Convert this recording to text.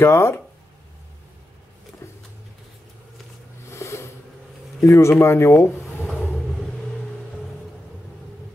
Card. User manual.